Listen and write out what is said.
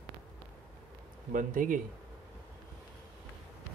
બંધ થઈ ગઈ.